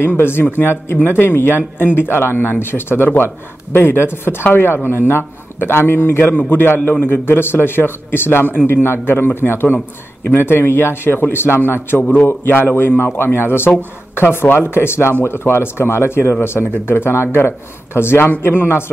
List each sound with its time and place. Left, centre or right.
0.2 s speech: left